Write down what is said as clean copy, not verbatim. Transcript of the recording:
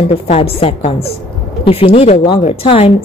To 5 seconds. If you need a longer time,